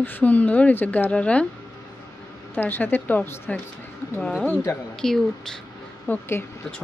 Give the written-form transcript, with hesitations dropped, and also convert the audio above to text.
খুব সুন্দর এই যে গারারা, তার সাথে টপস থাকবে। Wow, cute. ওকে।